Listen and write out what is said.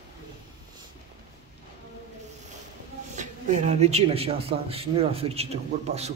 Era regină și asta și nu era fericită cu bărbatul.